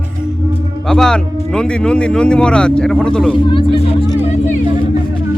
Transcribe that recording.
বাবান, নন্দী নন্দী নন্দী মহারাজ, একটা ফটো তোলো।